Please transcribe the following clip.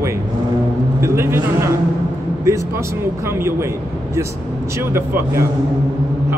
Way. Believe it or not, this person will come your way. Just chill the fuck out.